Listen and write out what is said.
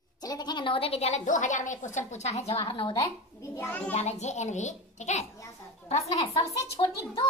चलिए देखेंगे नवोदय विद्यालय 2000 में एक क्वेश्चन पूछा है, जवाहर नवोदय विद्यालय JNV, ठीक है। प्रश्न है सबसे छोटी दो